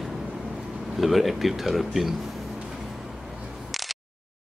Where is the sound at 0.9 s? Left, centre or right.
Centre.